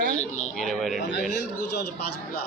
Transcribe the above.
22,000. కూర్చోవచ్చు 5.